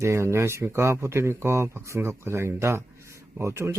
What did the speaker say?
네, 안녕하십니까. 포드리커 박승석 과장입니다. 좀